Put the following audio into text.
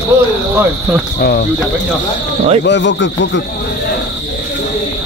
Đấy. Bơi vô cực, vô cực.